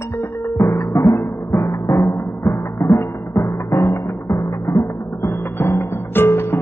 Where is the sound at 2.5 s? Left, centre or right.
Left.